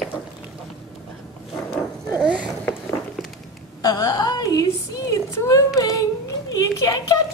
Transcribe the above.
Ah, you see it's moving. You can't catch.